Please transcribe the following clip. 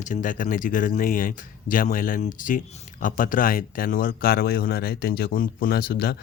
चिंता करण्याची गरज नाही आहे. ज्या महिलांची अपात्र आहेत त्यांवर कारवाई होणार आहे. त्यांच्याकडून पुन्हासुद्धा.